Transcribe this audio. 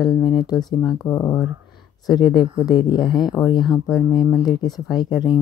मैंने तुलसी माँ को और सूर्यदेव को दे दिया है। और यहाँ पर मैं मंदिर की सफाई कर रही हूँ।